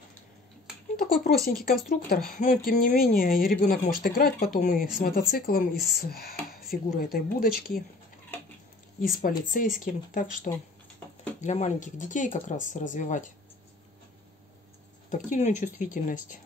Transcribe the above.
Ну, такой простенький конструктор, но тем не менее ребенок может играть потом и с мотоциклом, и с фигурой этой будочки, и с полицейским. Так что для маленьких детей как раз развивать тактильную чувствительность.